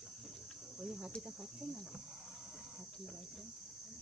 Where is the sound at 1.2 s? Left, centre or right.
Centre.